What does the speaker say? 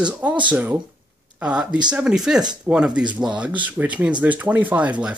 This is also the 75th one of these vlogs, which means there's 25 left.